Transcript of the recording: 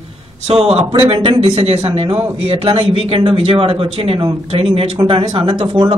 So అప్పుడే వెంటనే decide చేశాను నేను, ఎట్లైనా ఈ వీకెండ్ విజయవాడకు వచ్చి నేను ట్రైనింగ్ నేర్చుకుంటానని అన్నతో ఫోన్లో.